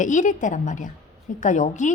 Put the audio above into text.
1일 때란 말이야. 그러니까 여기.